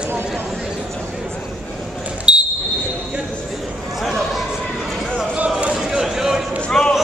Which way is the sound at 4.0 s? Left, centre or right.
Centre.